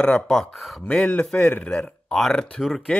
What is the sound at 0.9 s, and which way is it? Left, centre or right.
Speech, left.